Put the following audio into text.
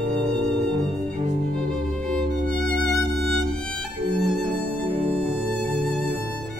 (no speech)